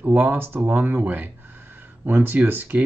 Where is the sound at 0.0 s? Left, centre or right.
Right.